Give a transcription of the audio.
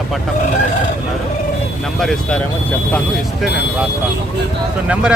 పట్టపుంజులు చెప్తున్నారు. నెంబర్ ఇస్తారేమో చెప్తాను, ఇస్తే నేను రాస్తాను. So number.